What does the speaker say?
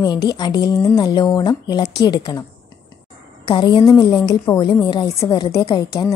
വേണ്ടി അടിയിൽ നിന്ന് നല്ലോണം ഇളക്കിയെടുക്കണം. കറിയൊന്നുമില്ലെങ്കിൽ പോലും ഈ റൈസ് വെറുതെ കഴിക്കാൻ.